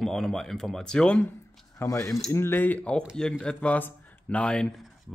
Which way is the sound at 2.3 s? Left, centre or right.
Left.